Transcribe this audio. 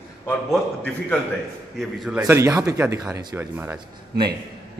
और बहुत डिफिकल्ट है ये विजुअलाइज। सर यहाँ पे क्या दिखा रहे हैं शिवाजी महाराज? नहीं।